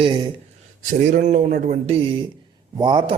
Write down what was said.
శరీరంలో ఉన్నటువంటి వాత